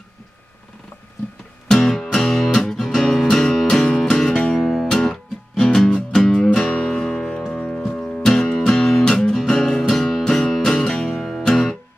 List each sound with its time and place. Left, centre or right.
1.7 s music: centre
4.6 s music: centre